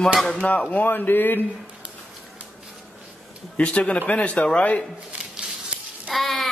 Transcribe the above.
Might have not won, dude. You're still gonna finish though, right?